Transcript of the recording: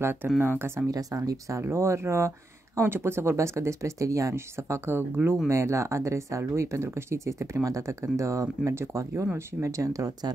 În Casa Mireasa în lipsa lor, au început să vorbească despre Stelian și să facă glume la adresa lui, pentru că știți, este prima dată când merge cu avionul și merge într-o țară.